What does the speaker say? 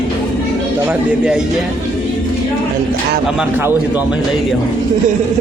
તમારે બે બે આવી ગયા અને આ અમારે ખાવું છે તો અમે લઈ લેવું.